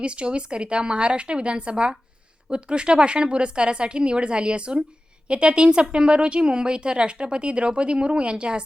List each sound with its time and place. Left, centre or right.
0.0 s a woman's voice: right